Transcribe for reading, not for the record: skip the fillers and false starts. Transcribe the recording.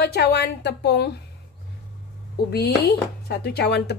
Cawan tepung ubi, 1 cawan tepung.